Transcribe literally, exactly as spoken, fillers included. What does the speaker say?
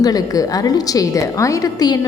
உங்களுக்கு அருளிச் செய்த ஆயிரத்தி.